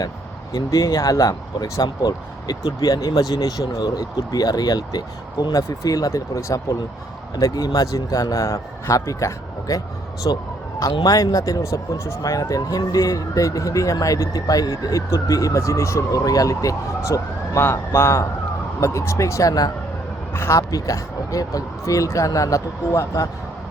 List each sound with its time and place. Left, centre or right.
0.5 s speech: left
1.8 s speech: left
10.3 s speech: left
20.3 s speech: left
20.6 s speech: left